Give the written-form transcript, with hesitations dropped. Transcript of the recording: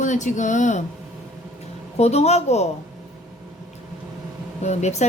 이거는 지금 고동하고 그 맵쌀.